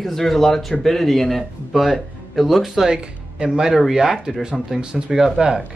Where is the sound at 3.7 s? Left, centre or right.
Centre.